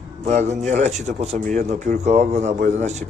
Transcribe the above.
Bo jak on nie leci, to po co mi jedno piórko ogon albo 11.